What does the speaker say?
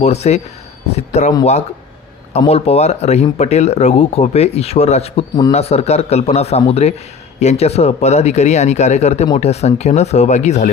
बोरसे, सीताराम वाघ, अमोल पवार, रहीम पटेल, रघु खोपे, ईश्वर राजपूत, मुन्ना सरकार, कल्पना सामुद्रे यांच्यासह पदाधिकारी आणि कार्यकर्ते मोठ्या संख्येनं सहभागी झाले.